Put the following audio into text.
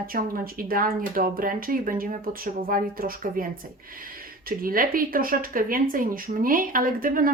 Naciągnąć idealnie do obręczy i będziemy potrzebowali troszkę więcej. Czyli lepiej troszeczkę więcej niż mniej, ale gdyby nam